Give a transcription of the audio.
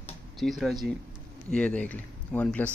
तीसरा जी ये देख लें, वन प्लस।